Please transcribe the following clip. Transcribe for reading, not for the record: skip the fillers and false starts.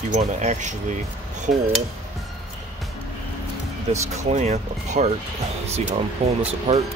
You want to actually pull this clamp apart. See how I'm pulling this apart?